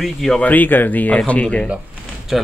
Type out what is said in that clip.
Free किया हुआ है। फ्री कर दी है, ठीक है। अल्हम्दुलिल्लाह।